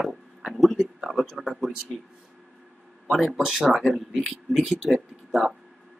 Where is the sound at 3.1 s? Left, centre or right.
Centre.